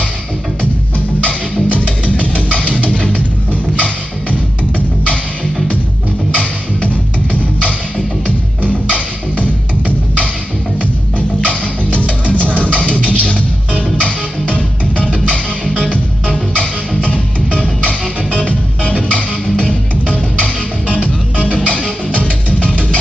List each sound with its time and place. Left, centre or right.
1.8 s music: left
6.3 s music: left
9.4 s music: right
11.1 s music: left
21.5 s music: left